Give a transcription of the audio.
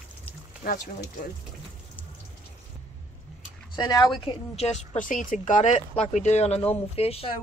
That's really good. So now we can just proceed to gut it like we do on a normal fish. So